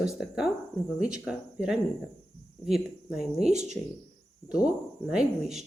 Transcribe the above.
Ось така невеличка піраміда від найнижчої до найвищої.